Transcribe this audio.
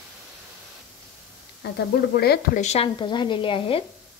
आता बुडबुडे थोडे शांत झालेले आहेत.